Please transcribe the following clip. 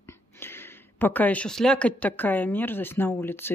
Пока еще слякоть такая, мерзость на улице.